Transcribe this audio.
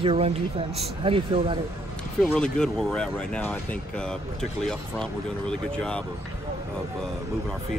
Your run defense, how do you feel about it? I feel really good where we're at right now. I think particularly up front, we're doing a really good job of moving our feet.